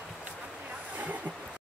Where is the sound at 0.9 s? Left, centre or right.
Right.